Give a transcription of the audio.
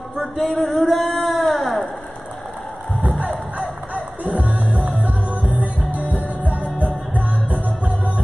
For David Hudak!